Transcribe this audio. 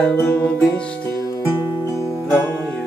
Will be still, know you.